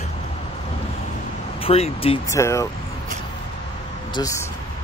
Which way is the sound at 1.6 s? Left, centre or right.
Left.